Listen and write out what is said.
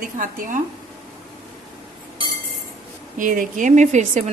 दिखाती हूँ। ये देखिए मैं फिर से।